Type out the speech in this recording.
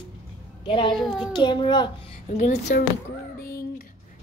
Get out of the camera. I'm gonna start recording.